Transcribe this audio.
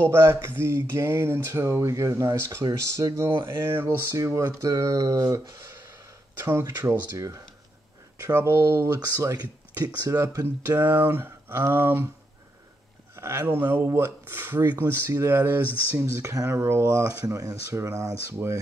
Pull back the gain until we get a nice clear signal, and we'll see what the tone controls do. Treble looks like it kicks it up and down. I don't know what frequency that is. It seems to kind of roll off in sort of an odd way.